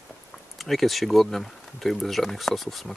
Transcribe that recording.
Jak jest się głodnym, to i bez żadnych sosów smakuje.